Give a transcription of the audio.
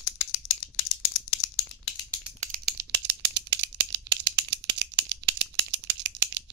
(no speech)